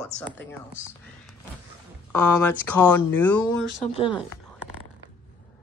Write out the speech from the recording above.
It's something else. It's called New or something.